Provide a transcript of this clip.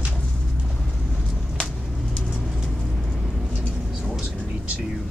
So we're going to need to